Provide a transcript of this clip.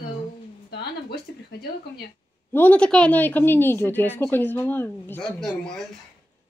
Да, она в гости приходила ко мне. Но она такая, она и ко мне не идет. Я сколько не звала. Да, нормально.